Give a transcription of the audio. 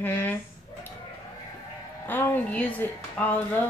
I don't use it all though.